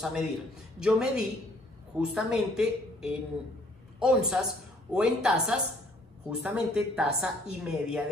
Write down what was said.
A medir. Yo medí justamente en onzas o en tazas, justamente taza y media.